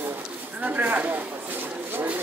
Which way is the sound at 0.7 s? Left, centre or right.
Right.